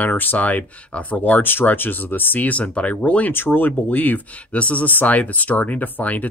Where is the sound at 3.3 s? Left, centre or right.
Left.